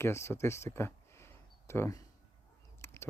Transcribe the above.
статистика, то.